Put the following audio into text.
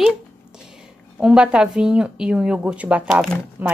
Um batavinho e um iogurte batavo